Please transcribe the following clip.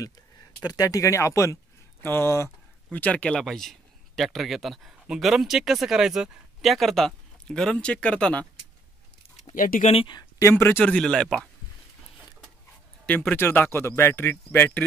तर त्या ठिकाणी आपण विचार केला पाहिजे ट्रॅक्टर घेताना. मग गरम चेक कसं करायचं, त्याकरता गरम चेक करताना या ठिकाणी टेम्परेचर दिलेलं आहे पहा, टेम्परेचर दाखवतं, बॅटरी.